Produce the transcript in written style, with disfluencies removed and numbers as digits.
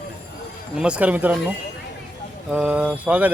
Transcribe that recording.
नमस्कार मित्रांनो, स्वागत.